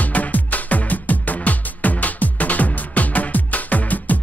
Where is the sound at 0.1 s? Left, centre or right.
Left.